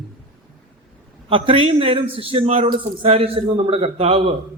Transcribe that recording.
അത്രയും നേരം ശിഷ്യന്മാരോട് സംസാരിച്ചിരുന്ന നമ്മുടെ കർത്താവ്.